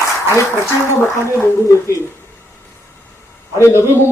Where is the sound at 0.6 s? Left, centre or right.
Left.